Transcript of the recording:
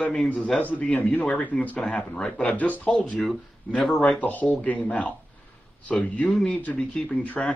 That means is, as the DM, you know everything that's going to happen, right? But I've just told you, never write the whole game out. So you need to be keeping track.